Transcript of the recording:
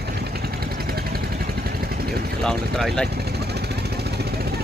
យើងឆ្លងទៅត្រើយលិច។